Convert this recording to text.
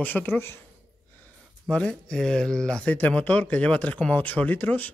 Vosotros, ¿vale? El aceite motor que lleva 3,8 litros.